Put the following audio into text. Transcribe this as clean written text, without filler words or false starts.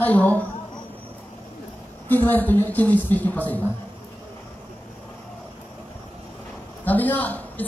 Kayo, kinuwento nyo, chinismis nyo pa sa iba. Sabi nga, it's